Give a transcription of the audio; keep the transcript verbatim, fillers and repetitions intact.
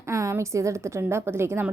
Mix ചെയ്തെടുത്തിട്ടുണ്ട്. അപ്പോൾ ഇതിലേക്ക് നമ്മൾ